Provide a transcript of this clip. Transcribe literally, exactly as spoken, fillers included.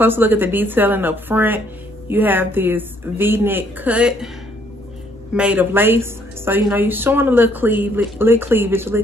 Close look at the detailing up front. You have this V-neck cut made of lace. So, you know, you're showing a little cleave, little cleavage, little